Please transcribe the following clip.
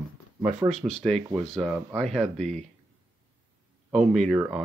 My first mistake was I had the ohmmeter